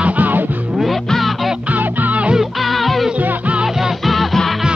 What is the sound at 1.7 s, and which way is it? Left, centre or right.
Music, right.